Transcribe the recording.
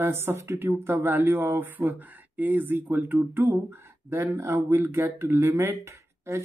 Substitute the value of a is equal to 2, then we'll get limit h.